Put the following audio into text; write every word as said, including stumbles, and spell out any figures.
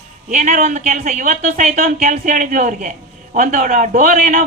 ಏನಾರು ಒಂದು ಕೆಲಸ, ಇವತ್ತು ಸಹಿತ ಒಂದು ಕೆಲಸ ಹೇಳಿದ್ವಿ ಅವ್ರಿಗೆ, ಒಂದು ಡೋರ್ ಏನೋ.